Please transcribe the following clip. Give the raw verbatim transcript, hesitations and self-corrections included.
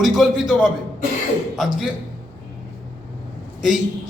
পরিকল্পিতভাবে আজকে এই।